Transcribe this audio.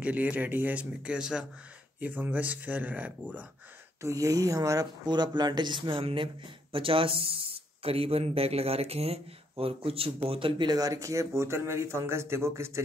के लिए रेडी है। इसमें कैसा ये फंगस फैल रहा है पूरा। तो यही हमारा पूरा प्लांट है जिसमें हमने 50 करीबन बैग लगा रखे हैं और कुछ बोतल भी लगा रखी है। बोतल में भी फंगस देखो किस तरीके।